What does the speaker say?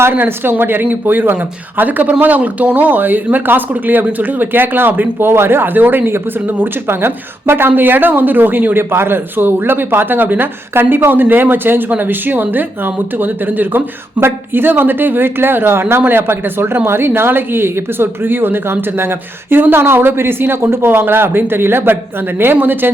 நினச்சிட்டு அவங்க மட்டும் இறங்கி போயிடுவாங்க. அதுக்கப்புறமா தான் அவங்களுக்கு தோணும், இது மாதிரி காசு கொடுக்கலையே அப்படின்னு சொல்லிட்டு கேட்கலாம் அப்படின்னு போவார். அதோட இன்னைக்கு எபிசோட் வந்து முடிச்சிருப்பாங்க. பட் அந்த இடம் வந்து ரோஹிணியுடைய பார்லர். ஸோ உள்ளே போய் பார்த்தாங்க அப்படின்னா கண்டிப்பாக வந்து நேமை சேஞ்ச் பண்ண விஷயம் வந்து முத்துக்கு வந்து தெரிஞ்சிருக்கும். பட் இதை வந்துட்டு வீட்டில் அண்ணாமலை அப்பா கிட்ட சொல்கிற மாதிரி நாளைக்கு எபிசோட் ப்ரிவியூ வந்து காமிச்சிருந்தாங்க. இது வந்து ஆனால் அவ்வளோ பெரிய சீனாக கொண்டு போவாங்களா அப்படின்னு தெரியல. பட் அந்த நேம் வந்து சேஞ்ச்.